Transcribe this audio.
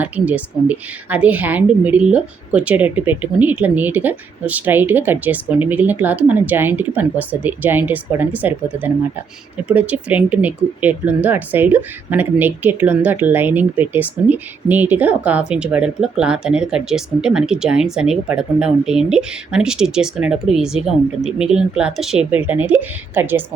Marking చేసుకోండి. అదే hand మిడిల్లో వచ్చేటట్టు పెట్టుకుని ఇట్లా నీట్గా స్ట్రైట్గా కట్ చేసుకోండి. మిగిలిన క్లాత్ మనం జాయింట్కి పనికొస్తుంది, జాయింట్ వేసుకోవడానికి సరిపోతుంది అనమాట. ఇప్పుడు వచ్చి ఫ్రంట్ నెక్ ఎట్లుందో అటు సైడు మనకి నెక్ ఎట్లుందో అట్లా లైనింగ్ పెట్టేసుకుని నీట్గా ఒక హాఫ్ ఇంచ్ వెడల్పులో క్లాత్ అనేది కట్ చేసుకుంటే మనకి జాయింట్స్ అనేవి పడకుండా ఉంటాయండి. మనకి స్టిచ్ చేసుకునేటప్పుడు ఈజీగా ఉంటుంది. మిగిలిన cloth shape belt అనేది కట్ చేసుకోండి.